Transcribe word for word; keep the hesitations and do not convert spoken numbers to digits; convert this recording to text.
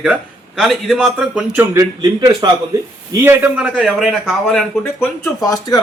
దగ్గర. కానీ ఇది మాత్రం కొంచెం లిమిటెడ్ స్టాక్ ఉంది. ఈ ఐటమ్ కనుక ఎవరైనా కావాలి అనుకుంటే కొంచెం ఫాస్ట్గా.